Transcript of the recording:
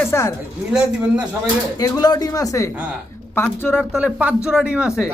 Sir মিলাই দিবেন না সবাই? এগুলোও ডিম আছে। হ্যাঁ। 5 জোড়ার তলে 5 জোড়া ডিম আছে।